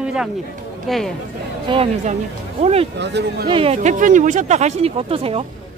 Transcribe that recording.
의장님. 예. 조영 의장님. 오늘 예, 대표님 오셨다 가시니까 어떠세요?